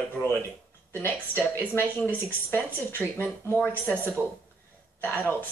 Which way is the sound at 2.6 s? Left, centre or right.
Left.